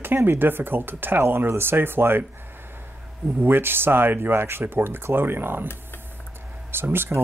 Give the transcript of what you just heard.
It can be difficult to tell under the Safelight which side you actually poured the collodion on. So I'm just going to